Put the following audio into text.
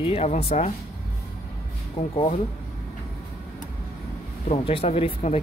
Avançar. Concordo. Pronto, já está verificando.